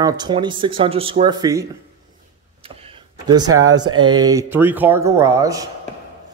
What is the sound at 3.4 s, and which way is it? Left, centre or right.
Speech, right.